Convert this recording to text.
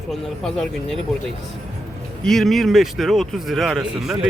Sonları pazar günleri buradayız. 20-25 lira 30 lira arasında. Değişiyor.